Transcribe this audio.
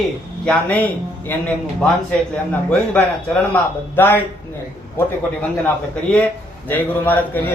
ક્યાં નહીં, એમને એમનું ભાન છે. એટલે એમના ગોવિંદભાઈના ચરણમાં બધા કોટી કોટી વંદન આપણે કરીએ. જય ગુરુ મહારાજ કરીએ.